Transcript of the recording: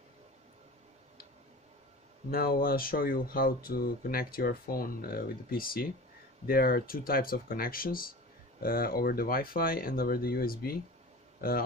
Now I'll show you how to connect your phone with the PC. There are two types of connections, over the Wi-Fi and over the USB.